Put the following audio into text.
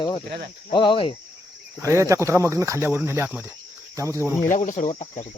हो का, हो का हे? अरे, त्या कुत्रा मगरीनं खाल्ल्या, वरून नेले आतमध्ये, त्यामुळे तिथे नेल्या कुठे? सडवत टाकत्या कुठं.